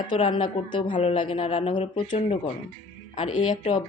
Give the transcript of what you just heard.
এত রান্না করতেও ভালো লাগে না, রান্নাঘরে প্রচণ্ড গরম। আর এই একটা।